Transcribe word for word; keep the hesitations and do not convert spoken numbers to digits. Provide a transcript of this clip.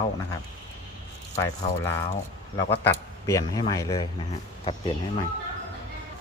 นะครับ ปลายเพลาร้าว เราก็ตัดเปลี่ยนให้ใหม่เลยนะฮะตัดเปลี่ยนให้ใหม่